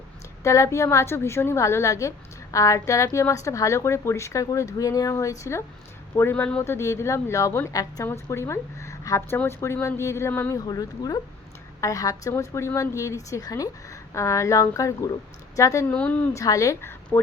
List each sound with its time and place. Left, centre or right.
0.4 s a woman's voice: left
6.3 s speech: left
6.6 s speech: left
7.7 s speech: left
8.1 s a woman's voice: left
10.5 s speech: left
11.8 s a woman's voice: left
12.4 s a woman's voice: left
15.9 s a woman's voice: centre
16.3 s a woman's voice: left
17.1 s speech: left